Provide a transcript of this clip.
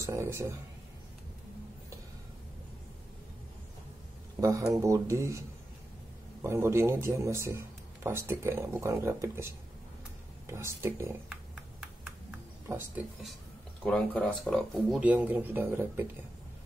Saya guys ya. Bahan bodi ini dia masih plastik kayaknya, bukan grafit guys. Plastik ini. Plastik guys. Kurang keras. Kalau pugu dia mungkin sudah grafit ya.